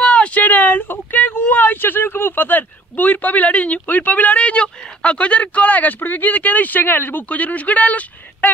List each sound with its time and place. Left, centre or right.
0.0 s speech: centre